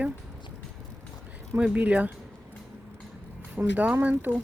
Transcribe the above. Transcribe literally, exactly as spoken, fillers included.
Ми біля фундаменту.